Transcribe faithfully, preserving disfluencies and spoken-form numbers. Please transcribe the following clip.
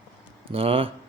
นะ